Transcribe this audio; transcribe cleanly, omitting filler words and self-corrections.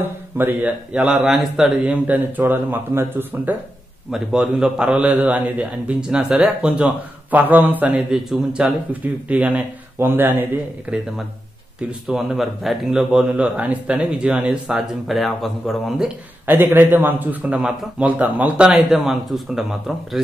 మరి ఎలా రాణిస్తాడు ఏమిటని చూడాలి. మొత్తం మీద చూసుకుంటే మరి బౌలింగ్లో పర్వాలేదు అనేది అనిపించినా సరే కొంచెం పర్ఫార్మెన్స్ అనేది చూపించాలి. 50-50గానే ఉంది అనేది ఇక్కడైతే మరి తెలుస్తూ ఉంది. మరి బ్యాటింగ్లో బౌలింగ్లో రాణిస్తేనే విజయం అనేది సాధ్యం పడే అవకాశం కూడా ఉంది. అయితే ఇక్కడైతే మనం చూసుకుంటే మాత్రం ముల్తాన్ అయితే మనం చూసుకుంటే మాత్రం.